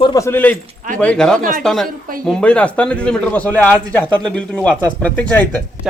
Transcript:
वर बसवलेले आहेत. ती बाई घरात नसताना, मुंबईत असताना तिचं मीटर बसवले. आज तिच्या हातातलं बिल तुम्ही वाचा, प्रत्यक्ष आहे इथं.